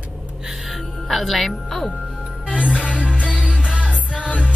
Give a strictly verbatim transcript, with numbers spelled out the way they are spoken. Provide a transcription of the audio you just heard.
That was lame. Oh.